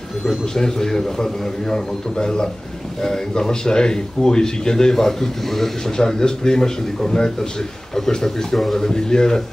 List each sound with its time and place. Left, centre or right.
0.6 s speech: centre